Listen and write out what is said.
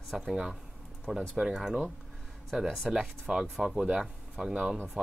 Setninga for den spørringa her nå, så er det select fag, fagkode, fagnavn og.